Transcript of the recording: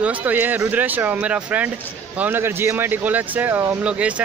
दोस्तों ये है रुद्रेश, मेरा friend Bhavnagar GMIT college से। हम लोग।